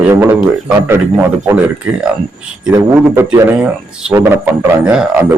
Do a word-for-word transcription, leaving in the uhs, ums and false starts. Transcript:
எவ்வளவு காற்றடிக்குமோ அது போல இருக்கு. இதை ஊதுபத்தியாலையும் சோதனை பண்றாங்க. அந்த.